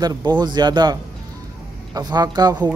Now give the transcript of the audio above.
बहुत ज़्यादा अफाका हो।